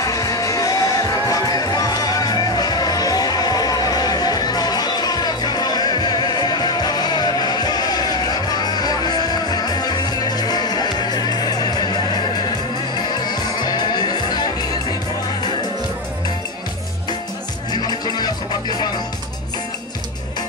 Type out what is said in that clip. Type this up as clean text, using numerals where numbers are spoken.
Inua mikono yako, mwambie Bwana.